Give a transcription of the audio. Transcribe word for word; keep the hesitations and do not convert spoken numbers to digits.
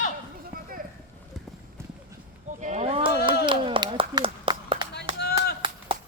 아, nice, nice.